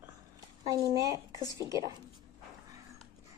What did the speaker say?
Anime kız figürü.